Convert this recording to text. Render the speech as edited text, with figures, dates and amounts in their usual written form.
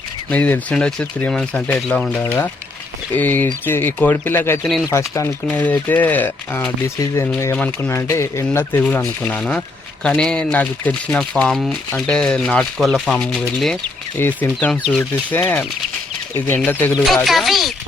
మీకు తెలిసి ఉండొచ్చు 3 మంత్స్ అంటే ఎట్లా ఉండాలో. ఈ కోడి పిల్లకైతే నేను ఫస్ట్ అనుకునేది అయితే డిసీజ్ ఏమనుకున్నా అంటే ఎండ తెగులు అనుకున్నాను. కానీ నాకు తెలిసిన ఫామ్ అంటే నాటుకోళ్ళ ఫామ్ వెళ్ళి ఈ సిమ్టమ్స్ చూపిస్తే ఇది ఎండ తెగులు కాదు.